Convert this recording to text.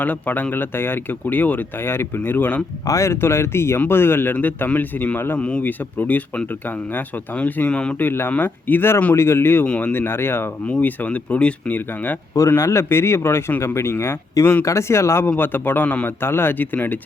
படங்களை தயாரிக்கக்கூடிய ஒரு தயாரிப்பு நிறுவனம். 1980கள்லேருந்து தமிழ் சினிமாவில் மூவிஸை ப்ரொடியூஸ் பண்ணிருக்காங்க. ஸோ தமிழ் சினிமா மட்டும் இல்லாமல் இதர மொழிகள்லேயும் இவங்க வந்து நிறையா மூவிஸை வந்து ப்ரொடியூஸ் பண்ணியிருக்காங்க. ஒரு நல்ல பெரிய ப்ரொடக்ஷன் கம்பெனிங்க. இவங்க கடைசியாக லாபம் பார்த்த படம் நம்ம தல அஜித் நடித்த.